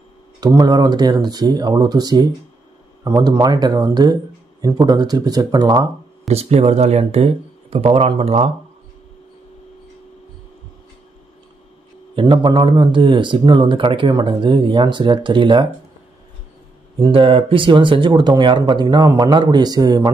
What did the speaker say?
தும்மல் வேறு வந்துகிட்டே இருந்துச்சு, அவ்வளோ தூசி. நம்ம வந்து மானிட்டரை வந்து இன்புட் வந்து திருப்பி செக் பண்ணலாம், டிஸ்பிளே வருதா இல்லையான்ட்டு. இப்போ பவர் ஆன் பண்ணலாம். என்ன பண்ணாலுமே வந்து சிக்னல் வந்து கிடைக்கவே மாட்டேங்குது. இது ஏன்னு சரியாக தெரியல. இந்த பிசி வந்து செஞ்சு கொடுத்தவங்க யாருன்னு பார்த்தீங்கன்னா மன்னார்குடி.